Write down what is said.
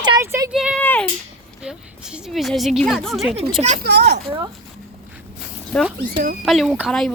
잘생김! CCTV 잘생김이 드디어 도착했어요. 저요? 있어요? 빨리 옷 갈아입어.